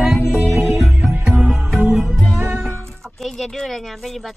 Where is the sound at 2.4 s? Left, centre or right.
Right.